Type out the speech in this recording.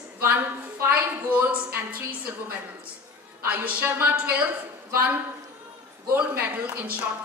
Won 5 golds and 3 silver medals. Ayush Sharma, 12, won gold medal in shot.